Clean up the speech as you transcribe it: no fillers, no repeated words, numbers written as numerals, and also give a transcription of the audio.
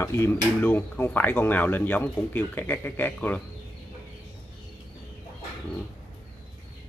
Im im luôn, không phải con nào lên giống cũng kêu két két két két rồi. Ừ.